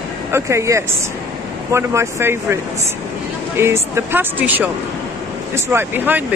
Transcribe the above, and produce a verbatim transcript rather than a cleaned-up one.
Okay, yes, one of my favorites is the pasty shop, just right behind me.